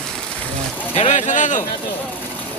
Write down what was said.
Hello, satu.